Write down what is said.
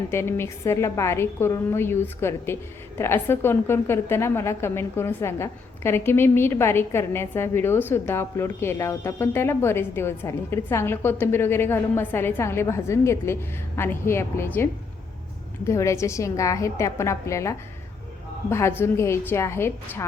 आणि मिक्सरला बारीक करून मग यूज करते. तर असं कोण कोण करतं ना, मला कमेंट करून सांगा, कारण की मी मीठ बारीक करण्याचा व्हिडिओसुद्धा अपलोड केला होता, पण त्याला बरेच दिवस झाले. इकडे चांगलं कोथिंबीर वगैरे घालून मसाले चांगले भाजून घेतले आणि हे आपले जे घेवड्याच्या शेंगा आहेत त्या पण आपल्याला भाजून घ्यायचे आहेत छान.